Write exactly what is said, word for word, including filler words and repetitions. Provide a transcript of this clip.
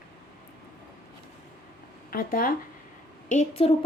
आता एकचं रूप.